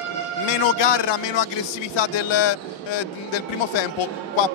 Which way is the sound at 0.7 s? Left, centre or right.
Left.